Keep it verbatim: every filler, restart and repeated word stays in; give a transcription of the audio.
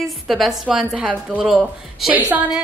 The best ones that have the little shapes Wait. on it.